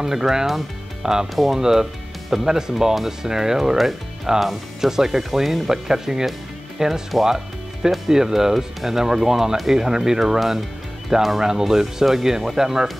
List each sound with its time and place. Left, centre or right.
0.0 s speech: centre
1.3 s speech: centre
1.6 s speech: centre